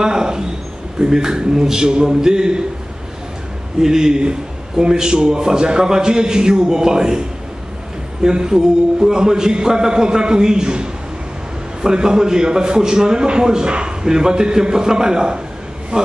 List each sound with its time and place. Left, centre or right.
0.0 s a sound: right
0.9 s a man's voice: right
3.8 s a man's voice: right
15.9 s speech: right